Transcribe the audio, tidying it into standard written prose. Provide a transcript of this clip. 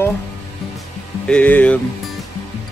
E.